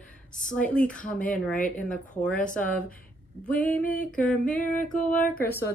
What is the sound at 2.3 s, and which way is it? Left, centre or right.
Speech, left.